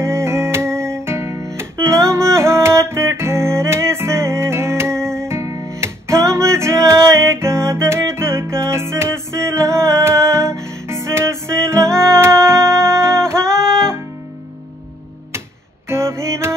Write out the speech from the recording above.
हैं, लम्हात ठहरे से हैं, थम जाएगा दर्द का सिलसिला सिलसिला। कभी ना।